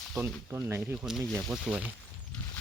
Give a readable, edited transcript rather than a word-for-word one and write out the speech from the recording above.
ต้นไหนที่คนไม่เหยียบก็สวย